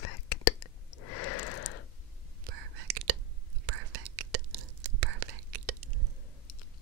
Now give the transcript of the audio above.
Perfect. Perfect. Perfect. Perfect.